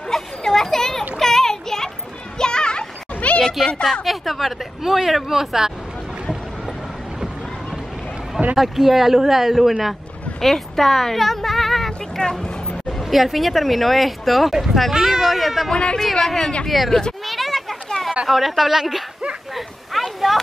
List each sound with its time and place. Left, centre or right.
0.1 s a sound: centre; by 3.4 s left
4.0 s speech: centre
8.5 s speech: centre
10.4 s speech: centre
12.2 s speech: centre
12.9 s speech: centre
14.5 s speech: centre
15.7 s speech: centre
16.6 s speech: centre
17.2 s a sound: centre
18.2 s speech: centre
19.5 s a sound: centre